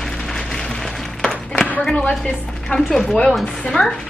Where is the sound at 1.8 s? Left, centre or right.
Centre.